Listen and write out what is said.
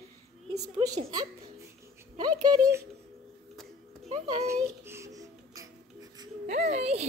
He's pushing up. Hi, Cody. Hi. Hi.